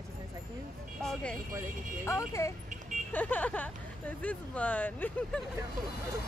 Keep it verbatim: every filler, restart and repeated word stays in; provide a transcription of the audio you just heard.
To ten seconds. Oh, okay. Before they can hear you. Oh, okay. This is fun.